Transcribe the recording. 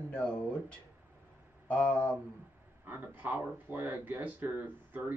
Note, On the power play, I guess they're 30.